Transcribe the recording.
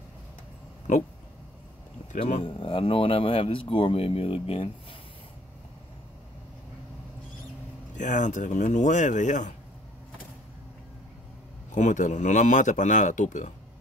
Nope. Crema. I don't know when I'm gonna have this gourmet meal again. Ya, antes se comió nueve ya. Cómetelo, no la mate para nada, estúpido.